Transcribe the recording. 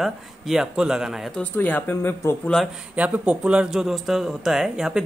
ये आपको लगाना है। तो दोस्तों यहाँ पे मैं पॉपुलर, यहाँ पे पॉपुलर जो दोस्तों होता है यहाँ पे।